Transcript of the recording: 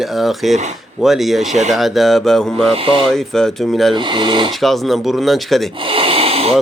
Ahir ve liyeşhed azabahuma taifetun minel mu'minin. Çık ağzından, burnundan çık hadi.